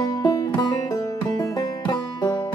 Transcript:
(no speech)